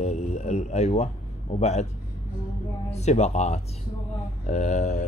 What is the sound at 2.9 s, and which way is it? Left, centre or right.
Speech, left.